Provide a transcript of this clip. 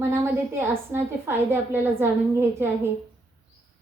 मनामध्ये ते आसनाचे फायदे आपल्याला जाणून घ्यायचे आहे.